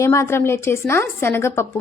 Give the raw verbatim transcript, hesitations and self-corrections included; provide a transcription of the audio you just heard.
ఏమాత్రం లేట్ చేసినా శనగపప్పు.